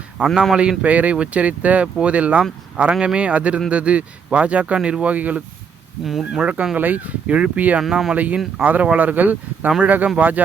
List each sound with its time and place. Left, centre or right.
0.2 s speech: right
6.1 s speech: centre
6.4 s speech: right
6.7 s speech: right
7.8 s speech: centre
8.1 s speech: right